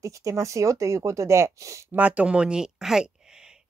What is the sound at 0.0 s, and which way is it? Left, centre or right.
Speech, right.